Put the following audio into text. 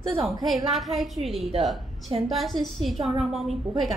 这种可以拉开距离的，前端是细状，让猫咪不会感。